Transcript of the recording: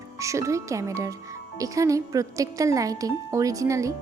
শুধুই ক্যামেরার। এখানে প্রত্যেকটা লাইটিং অরিজিনালি।